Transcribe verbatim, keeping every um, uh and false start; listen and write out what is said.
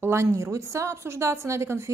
Планируется обсуждаться на этой конференции.